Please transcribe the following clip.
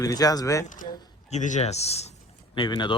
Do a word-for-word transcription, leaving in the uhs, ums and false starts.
Bineceğiz ve gideceğiz evine doğru.